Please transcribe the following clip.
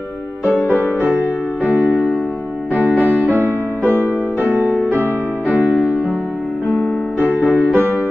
(no speech)